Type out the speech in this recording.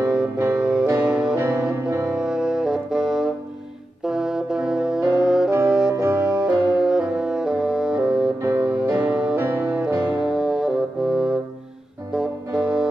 (no speech)